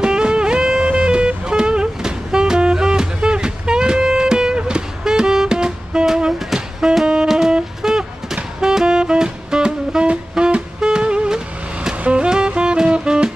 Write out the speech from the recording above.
(no speech)